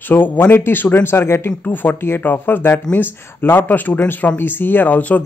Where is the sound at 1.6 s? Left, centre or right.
Left.